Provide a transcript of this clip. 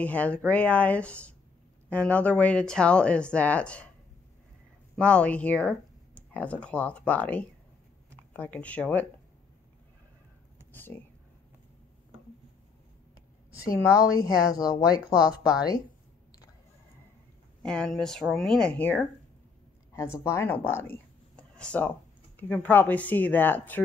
Has gray eyes. And another way to tell is that Molly here has a cloth body. If I can show it. Let's see. See, Molly has a white cloth body. And Miss Romina here has a vinyl body. So you can probably see that through.